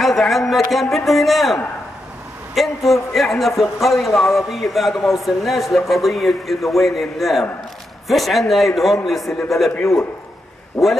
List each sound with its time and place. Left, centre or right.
0.0 s a man's voice: centre
10.8 s a man's voice: centre